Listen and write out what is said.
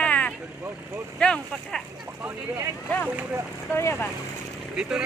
Dong, pagka. Dong, istorya ba? Dito.